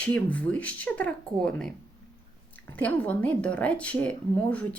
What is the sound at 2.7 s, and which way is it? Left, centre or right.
Speech, centre.